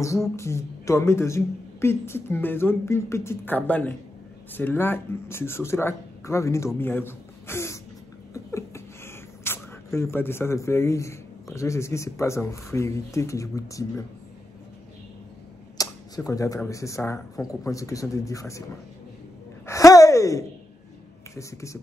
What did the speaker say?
Vous qui dormez dans une petite maison, une petite cabane, c'est là, ce sorcier-là qui va venir dormir avec vous. Quand je parle de ça, ça me fait rire. Parce que c'est ce qui se passe en vérité que je vous dis même. Ceux qui ont déjà traversé ça vont comprendre ce que je te dis facilement. Hey! C'est ce qui se